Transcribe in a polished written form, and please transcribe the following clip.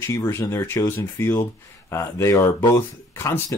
Achievers in their chosen field. They are both constant.